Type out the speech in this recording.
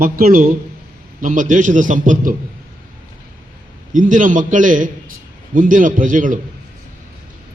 ಮಕ್ಕಳು ನಮ್ಮ ದೇಶದ ಸಂಪತ್ತು. ಇಂದಿನ ಮಕ್ಕಳೇ ಮುಂದಿನ ಪ್ರಜೆಗಳು.